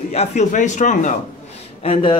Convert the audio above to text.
I feel very strong now. And